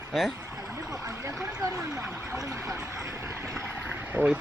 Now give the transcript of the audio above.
ഏ? ഓ.